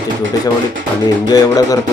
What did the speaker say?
छोट्याशा वाडीत आम्ही एन्जॉय एवढा करतो.